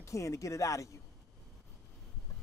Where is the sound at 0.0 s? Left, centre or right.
Left.